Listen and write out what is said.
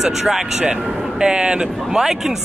Attraction. And my